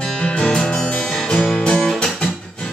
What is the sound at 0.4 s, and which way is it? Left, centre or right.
Music, centre.